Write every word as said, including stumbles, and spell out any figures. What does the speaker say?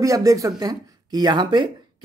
भी आप देख सकते हैं कि यहाँ पे।